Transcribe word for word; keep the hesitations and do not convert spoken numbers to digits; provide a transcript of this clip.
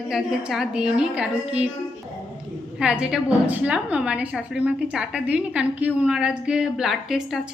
আজকে চা দিইনি, কেন কি হ্যাঁ যেটা বলছিলাম, মানে শাশুড়ি মাকে চাটা দিইনি কেন কি ওনার আজকে ব্লাড টেস্ট আছে।